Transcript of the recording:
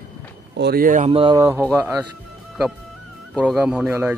और ये हमारा होगा आज का प्रोग्राम होने वाला है।